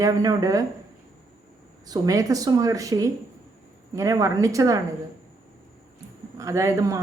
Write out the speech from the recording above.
രാജാവിനോട് സുമേധസ് മഹർഷി ഇങ്ങനെ വർണ്ണിച്ചതാണിത്. അതായത്